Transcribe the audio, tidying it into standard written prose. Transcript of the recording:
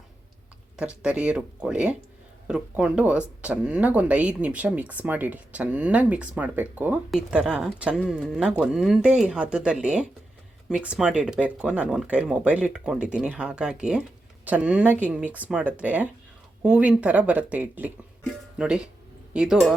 ತರ್ತರಿ ರುಬ್ಕೊಳ್ಳಿ. ರುಬ್ಕೊಂಡು ಚೆನ್ನಾಗಿ ಒಂದು 5 ನಿಮಿಷ ಮಿಕ್ಸ್ ಮಾಡಿಡಿ. ಚೆನ್ನಾಗಿ ಮಿಕ್ಸ್ ಮಾಡಬೇಕು. ಈ ಥರ ಚೆನ್ನಾಗಿ ಒಂದೇ ಹದದಲ್ಲಿ ಮಿಕ್ಸ್ ಮಾಡಿಡಬೇಕು. ನಾನು ಒಂದು ಕೈಲಿ ಮೊಬೈಲ್ ಇಟ್ಕೊಂಡಿದ್ದೀನಿ, ಹಾಗಾಗಿ ಚೆನ್ನಾಗಿ ಹಿಂಗೆ ಮಿಕ್ಸ್ ಮಾಡಿದ್ರೆ ಹೂವಿನ ಥರ ಬರುತ್ತೆ ಇಡ್ಲಿ. ನೋಡಿ, ಇದು.